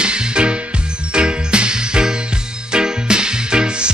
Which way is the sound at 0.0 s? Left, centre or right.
Right.